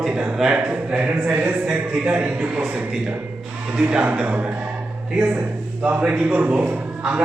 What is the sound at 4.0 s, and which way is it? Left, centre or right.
Speech, right.